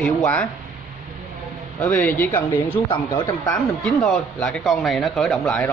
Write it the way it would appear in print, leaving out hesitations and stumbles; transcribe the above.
Hiệu quả. Bởi vì chỉ cần điện xuống tầm cỡ 180, 190 thôi là cái con này nó khởi động lại rồi.